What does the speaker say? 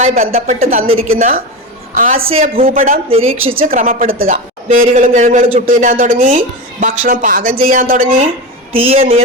ബന്ധപ്പെട്ട് തന്നിരിക്കുന്ന ആശയ ഭൂപടം നിരീക്ഷിച്ച് ക്രമപ്പെടുത്തുക. വേരുകളും കിഴങ്ങുകളും ചുട്ടുതിന്നാൻ തുടങ്ങി, ഭക്ഷണം പാകം ചെയ്യാൻ തുടങ്ങി, തീയെ.